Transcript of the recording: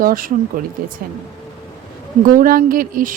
দর্শন করিতেছেন। গৌরাঙ্গের।